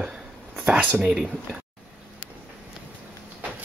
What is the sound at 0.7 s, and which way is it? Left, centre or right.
Speech, right.